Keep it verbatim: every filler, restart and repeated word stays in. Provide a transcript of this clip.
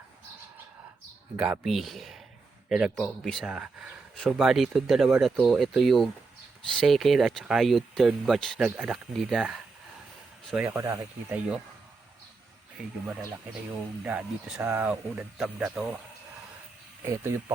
gapi na nagpaumpisa. So bali itong dalawa na to, ito yung second at saka yung third batch ng anak nila. So ayan ko nakikita nyo. Medyo malalaki na yung na dito sa unang tab na to. Ito yung.